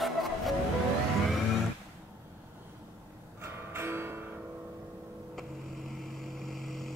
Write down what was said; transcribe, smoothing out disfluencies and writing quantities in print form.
(no speech)